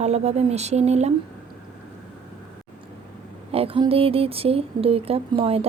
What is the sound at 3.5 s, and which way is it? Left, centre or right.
Speech, right.